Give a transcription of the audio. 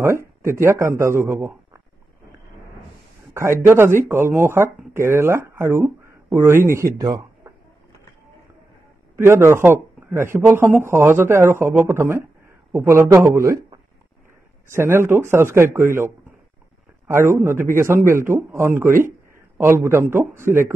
হয়, তেতিয়া কান্তা যোগ হ'ব। খাদ্যত আজি কলমৌ শাক, কেৰেলা আৰু উৰহী নিষিদ্ধ। প্ৰিয় দৰ্শক, ৰাশিফলসমূহ সহজতে আৰু সৰ্বপ্ৰথমে উপলব্ধ হ'বলৈ চেনেলটো ছাবস্ক্ৰাইব কৰি লওক আৰু ন'টিফিকেশ্যন বেলটো অন কৰি অল বুটামটো চিলেক্ট।